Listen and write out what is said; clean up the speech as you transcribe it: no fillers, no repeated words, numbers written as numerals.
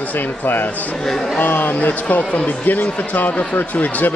The same class. It's called From Beginning Photographer to Exhibit.